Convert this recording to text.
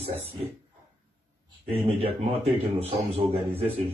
S'assied. Et immédiatement, tel que nous sommes organisés ce